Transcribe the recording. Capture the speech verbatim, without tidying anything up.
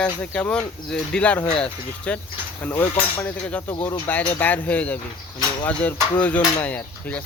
আছে কেমন যে ডিলার হয়ে আছে, বুঝছেন? মানে ওই কোম্পানি থেকে যত গরু বাইরে বাইর হয়ে যাবে, মানে ওদের প্রয়োজন নাই আর, ঠিক আছে।